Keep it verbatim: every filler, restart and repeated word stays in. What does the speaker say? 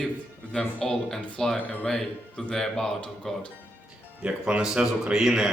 Them all and fly away to the abode of God. Як понесе з України.